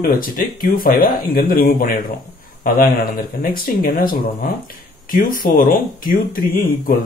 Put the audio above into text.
வச்சுட்டு Q5 இங்கேருந்து remove பண்ணிடுறோம். அதான் இங்கே நடந்திருக்கு. நெக்ஸ்ட் இங்கே என்ன சொல்றோம்னா Q4உம் Q3யும் ஈக்குவல்.